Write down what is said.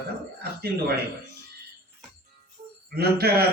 असतील डोळे. नंतर.